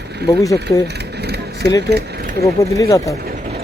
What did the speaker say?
बघू शकतोय, सिलेक्टेड रोपं दिली जातात.